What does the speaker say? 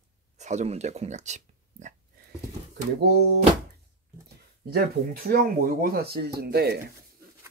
사전 문제 공략집. 네. 그리고 이제 봉투형 모의고사 시리즈인데.